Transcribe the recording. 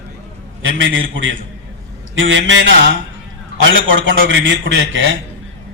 ಎಮ್ಮೆ ನೀರು ಕುಡಿಯೋದು. ನೀವು ಎಮ್ಮೆನ ಹಳ್ಳಕ್ಕೆ ಹೊಡ್ಕೊಂಡೋಗ್ರಿ ನೀರು ಕುಡಿಯೋಕೆ.